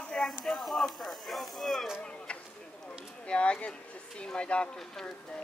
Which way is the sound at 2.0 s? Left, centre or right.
Centre.